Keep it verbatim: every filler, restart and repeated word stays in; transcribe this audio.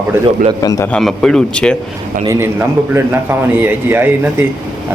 આપણે જો black panther સામે પડ્યું જ છે અને એની નંબર પ્લેટ નાખવાની હજી આવી નથી.